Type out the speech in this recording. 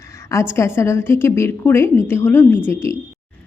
আজ ক্যাসারোল থেকে বের করে নিতে হলো নিজেকেই।